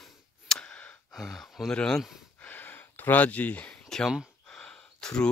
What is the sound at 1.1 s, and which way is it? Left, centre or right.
Speech, centre.